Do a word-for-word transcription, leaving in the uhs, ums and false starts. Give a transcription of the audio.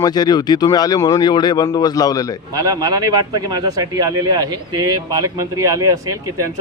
कर्मचारी होती, तुम्ही आले म्हणून एवढे बंदोबस्त लावलेले आहे. मला मला नाही वाटतं की माझ्यासाठी आलेले आहे. ते पालकमंत्री आले असेल की त्यांचं.